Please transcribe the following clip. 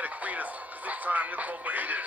Greeters, 'cause this time you're over. Hit it.